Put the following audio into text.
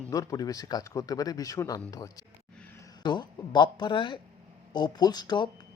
সুন্দর পরিবেশে কাজ করতে পেরে ভীষণ আনন্দ হচ্ছে। তো বাপ্পা রায় ও ফুল স্টপ।